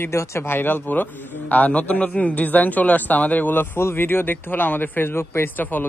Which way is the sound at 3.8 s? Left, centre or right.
Left.